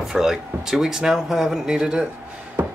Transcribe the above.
For like 2 weeks now, I haven't needed it.